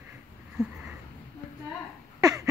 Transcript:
What's that?